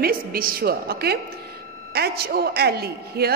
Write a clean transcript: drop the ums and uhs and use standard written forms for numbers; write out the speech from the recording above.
Means be sure. Okay. HOLE. Here.